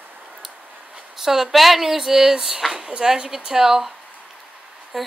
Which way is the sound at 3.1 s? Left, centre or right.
Centre.